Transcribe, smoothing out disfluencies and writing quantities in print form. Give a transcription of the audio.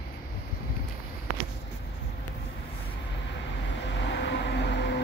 (no speech)